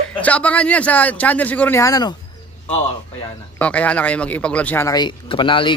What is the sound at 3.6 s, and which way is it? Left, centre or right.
A man's voice, centre.